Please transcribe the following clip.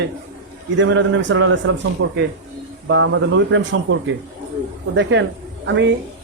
ঈদে মিলাদুন্নবী সাল্লাল্লাহু আলাইহি সাল্লাম সম্পর্কে বা আমাদের নবী প্রেম সম্পর্কে। তো দেখেন, আমি